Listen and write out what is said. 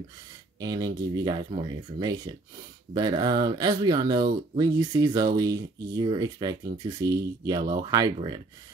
and then give you guys more information. But as we all know, when you see Zoe, you're expecting to see yellow hybrid.